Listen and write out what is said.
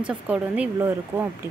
Of கோடு வந்து இவ்வளோ இருக்கும் அப்படின்னு.